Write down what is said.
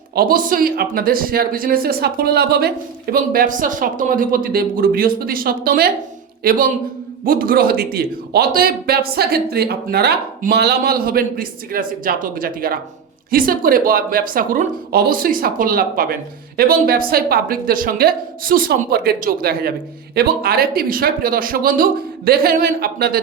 অবশ্যই আপনাদের শেয়ার বিজনেসে সাফল্য লাভ হবে। এবং ব্যবসার সপ্তমাধিপতি দেবগুরু বৃহস্পতি সপ্তমে এবং বুধ গ্রহ দ্বিতীয়, অতএব ব্যবসা ক্ষেত্রে আপনারা মালামাল হবেন বৃশ্চিক রাশির জাতক জাতিকারা। হিসেব করে ব্যবসা করুন, অবশ্যই সাফল্য লাভ পাবেন এবং ব্যবসায়ী পাবলিকদের সঙ্গে সুসম্পর্কের যোগ দেখা যাবে। এবং আরেকটি বিষয় প্রিয় দর্শক বন্ধু, দেখে নেবেন আপনাদের।